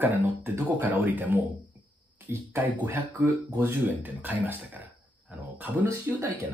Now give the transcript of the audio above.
から乗ってどこから降りても、1回550円っていうのを買いましたから。株主優待券。